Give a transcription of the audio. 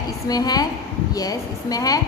इसमें है, यस इसमें है।